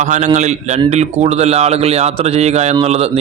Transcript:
വാഹനങ്ങളിൽ രണ്ടിൽ കൂടുതൽ ആളുകൾ യാത്ര ചെയ്യുക എന്നുള്ളത്.